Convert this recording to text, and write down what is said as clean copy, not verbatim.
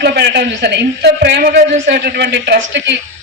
పెట్టడం చూసాను. ఇంత ప్రేమగా చూసేటటువంటి ట్రస్ట్కి.